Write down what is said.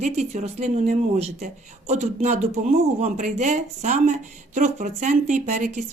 Цю рослину не можете. От на допомогу вам прийде саме 3% перекис.